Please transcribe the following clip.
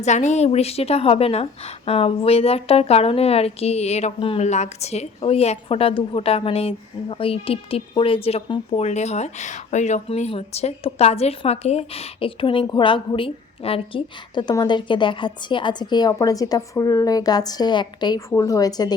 জানি এই বৃষ্টিটা হবে না, ওয়েদারটার কারণে আর কি এরকম লাগছে। ওই এক ফোঁটা দু ফোঁটা মানে ওই টিপ টিপ করে যেরকম পড়লে হয় ওই রকমই হচ্ছে। তো কাজের ফাঁকে একটুখানি ঘোরাঘুরি আর কি। তো তোমাদেরকে দেখাচ্ছি আজকে অপরাজিতা ফুলের গাছে একটাই ফুল হয়েছে।